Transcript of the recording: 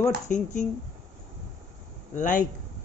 Thinking like.